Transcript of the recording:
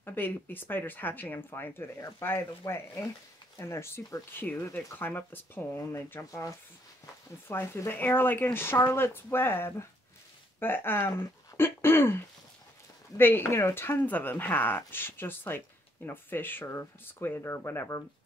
A baby spider's hatching and flying through the air, by the way. And they're super cute. They climb up this pole and they jump off and fly through the air like in Charlotte's Web. But they, you know, tons of them hatch, just like, you know, fish or squid or whatever.